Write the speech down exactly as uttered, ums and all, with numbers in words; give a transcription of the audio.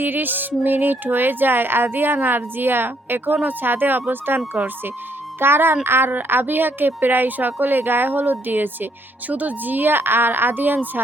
তিরিশ মিনিট হয়ে যায়। আদিয়ান আর জিয়া এখনও ছাদে অবস্থান করছে। কারান আর আবিহাকে প্রায় সকলে গায়ে হলুদ দিয়েছে, শুধু জিয়া আর আদিয়ান ছাড়া।